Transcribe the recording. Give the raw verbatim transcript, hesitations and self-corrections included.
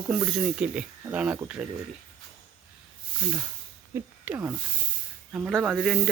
പിടിച്ച് നിൽക്കില്ലേ, അതാണ് ആ കുട്ടിയുടെ ജോലി. കണ്ടോ, മുറ്റമാണ് നമ്മുടെ മതിലിന്റെ.